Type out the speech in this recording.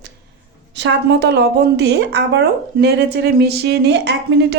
স্বাদ মতো লবণ দিয়ে আবারও নেড়ে চেড়ে মিশিয়ে নিয়ে 1 মিনিটের।